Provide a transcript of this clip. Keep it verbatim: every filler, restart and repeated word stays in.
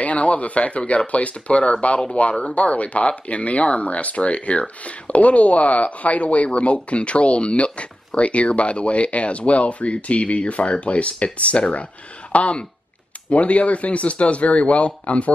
And I love the fact that we got a place to put our bottled water and barley pop in the armrest right here. A little uh, hideaway remote control nook right here, by the way, as well, for your T V, your fireplace, et cetera. Um, one of the other things this does very well, unfortunately,